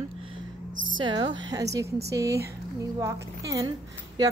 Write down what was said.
So, as you can see, when you walk in, you